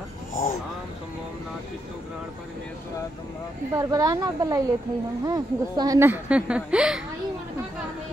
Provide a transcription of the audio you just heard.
बरबराना बुलाई लेत हई हम, हैं गुस्सा ना।